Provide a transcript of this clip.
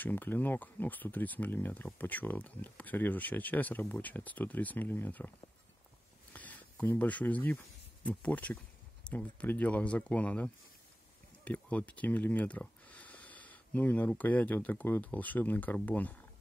Клинок, ну, 130 миллиметров почуял, там, допустим, режущая часть рабочая, это 130 миллиметров. Такой небольшой изгиб, упорчик в пределах закона, да, около 5 миллиметров. Ну и на рукояти вот такой вот волшебный карбон.